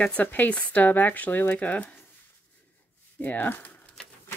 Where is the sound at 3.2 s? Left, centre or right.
Left.